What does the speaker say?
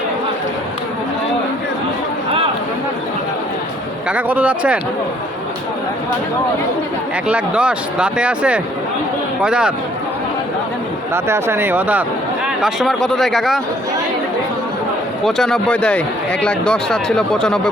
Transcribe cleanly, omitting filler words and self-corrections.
কাকা কত যাচ্ছেন? 1,10,000। দাঁতে আছে? কয় দাঁত? দাঁতে আসেনি, অদাঁত। কাস্টমার কত দেয় কাকা? 95 দেয়। 1,10,000 চাচ্ছিল, 95।